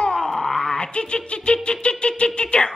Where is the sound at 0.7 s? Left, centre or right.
Left.